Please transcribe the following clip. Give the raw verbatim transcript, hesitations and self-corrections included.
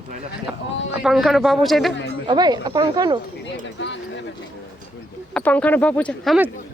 આ પંખાનો ભાવ પૂછે તો. ઓ ભાઈ, આ પંખાનો આ પંખાનો ભાવ પૂછે. હા.